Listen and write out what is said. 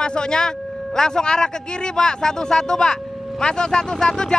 Masuknya langsung arah ke kiri, Pak, satu-satu, Pak. Masuk satu-satu.